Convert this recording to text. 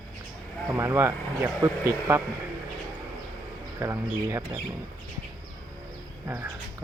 ประมาณว่าเหยียบปุ๊บติดปั๊บ กำลังดีครับแบบนี้